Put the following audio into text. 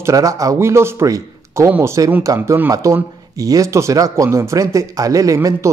Mostrará a Will Ospreay cómo ser un campeón matón, y esto será cuando enfrente al elemento.